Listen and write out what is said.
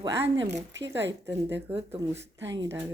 안에 모피가 있던데 그것도 무스탕이라.